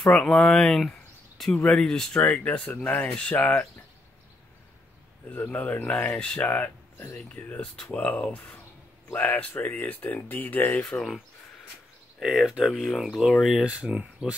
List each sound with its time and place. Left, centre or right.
0.0 s speech: centre
5.3 s speech: left
7.7 s speech: centre
12.2 s speech: centre
13.7 s speech: centre